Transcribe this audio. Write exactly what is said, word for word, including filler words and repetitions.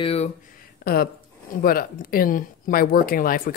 Uh, what in my working life we